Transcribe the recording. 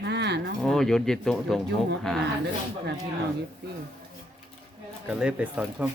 5เนาะ โอ้หยุดอยู่ตรง 65 เด้อค่ะพี่น้อง FC ก็เลยไปสอนความ